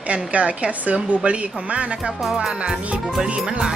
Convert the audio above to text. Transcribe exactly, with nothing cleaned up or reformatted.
แอนก็แค่เสริมบลูเบอร์รี่เข้ามานะคะ เพราะว่าหน้านี้บลูเบอร์รี่มันหลาย